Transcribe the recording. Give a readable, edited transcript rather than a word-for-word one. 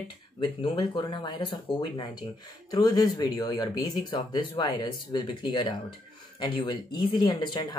With novel coronavirus or COVID-19. Through this video, your basics of this virus will be cleared out and you will easily understand.